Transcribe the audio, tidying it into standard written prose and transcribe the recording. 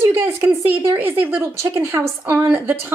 You guys can see there is a little chicken house on the top.